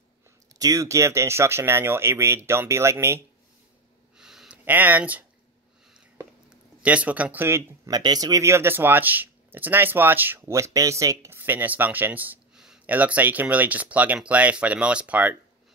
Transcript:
Do give the instruction manual a read. Don't be like me. And this will conclude my basic review of this watch. It's a nice watch with basic fitness functions. It looks like you can really just plug and play for the most part.